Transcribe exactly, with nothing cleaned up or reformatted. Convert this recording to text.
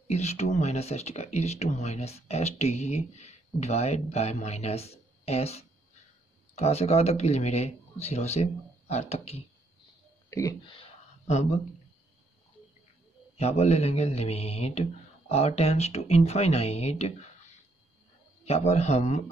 E raise to minus s t का e raise to minus s t divide by minus s, कहाँ से कहाँ तक की लिमिट है, ज़ीरो से आर तक की, ठीक है। अब यहाँ पर ले लेंगे limit r tends to infinite, यहाँ पर हम।